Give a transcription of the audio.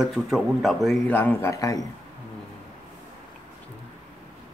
Cucuk pun tak boleh hilang gatai.